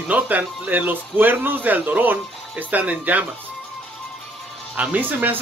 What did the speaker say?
Notan, los cuernos de Aldoron están en llamas. A mí se me hace